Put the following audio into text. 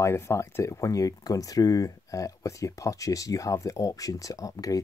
the fact that when you're going through with your purchase, you have the option to upgrade.